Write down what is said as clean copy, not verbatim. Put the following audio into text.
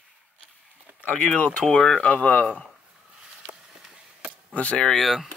I'll give you a little tour of this area.